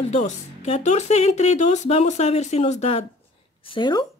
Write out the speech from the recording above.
2. 14 entre 2, vamos a ver si nos da 0.